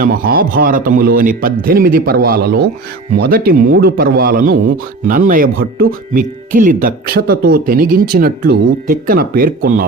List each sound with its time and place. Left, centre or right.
0.0 s a man's voice: right